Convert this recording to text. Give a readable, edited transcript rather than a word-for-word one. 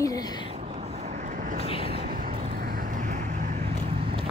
Needed.